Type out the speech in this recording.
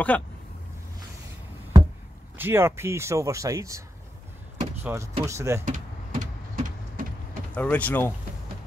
Okay. GRP silver sides, so as opposed to the original